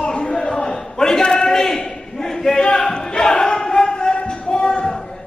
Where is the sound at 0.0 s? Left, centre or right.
Left.